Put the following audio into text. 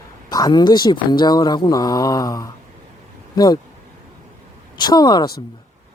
반드시 분장을 하구나. 내가 처음 알았습니다.